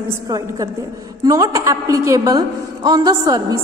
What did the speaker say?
Provide کردے آ۔ Not applicable on the service.